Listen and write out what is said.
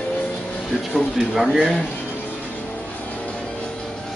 Jetzt kommt die lange.